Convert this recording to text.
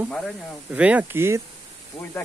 Maranhão. Vem aqui. Fui.